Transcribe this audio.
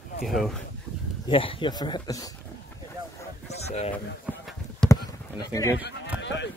Yo. Yeah, you're for it. It's, anything good?